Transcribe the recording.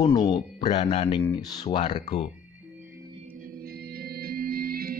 Kono brananing swarga.